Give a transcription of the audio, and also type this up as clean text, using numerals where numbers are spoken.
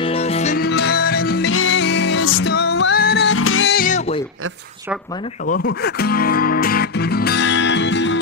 Nothing but I miss, don't wanna hear you. Wait, F sharp minor? Hello?